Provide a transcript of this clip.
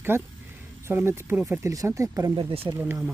Solamente es puro fertilizante para enverdecerlo nada más.